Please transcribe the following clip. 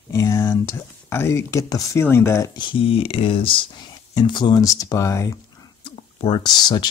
And I get the feeling that he is influenced by works such